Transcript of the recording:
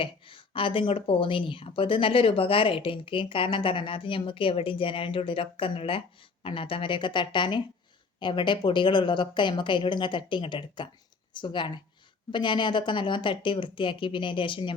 അതിങ്ങോട്ട് പോന്നിനി. അപ്പോൾ ഇത് നല്ലൊരു ഉപകാരമായിട്ട് എനിക്ക്. കാരണം എന്താ പറയുക, അത് നമുക്ക് എവിടെയും ജനലിന്റെ ഉള്ളിലൊക്കെ എന്നുള്ള മണ്ണാത്തമരയൊക്കെ തട്ടാൻ എവിടെ പൊടികളുള്ളതൊക്കെ നമുക്ക് അതിനോട് ഇങ്ങനെ തട്ടി ഇങ്ങോട്ട് എടുക്കാം, സുഖമാണ്. അപ്പോൾ ഞാൻ അതൊക്കെ നല്ലോണം തട്ടി വൃത്തിയാക്കി. പിന്നെ അതിന്റെ ശേഷം.